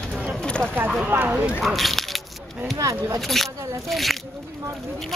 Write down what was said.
Tutto a casa il pane, me ne mangio, faccio un padella semplice così morbidino.